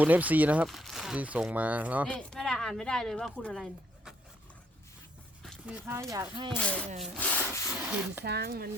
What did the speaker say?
คุณ FC นะครับ ที่ส่งมาเนาะ นี่ไม่ได้อ่านไม่ได้เลยว่าคุณอะไรเนี่ย คือเขาอยากให้ เห็นช้างมัน